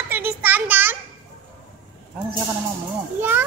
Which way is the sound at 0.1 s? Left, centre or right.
Centre.